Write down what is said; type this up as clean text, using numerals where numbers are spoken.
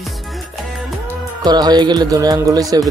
করা হয়ে গেলে দুনো আঙ্গুলে চেপে।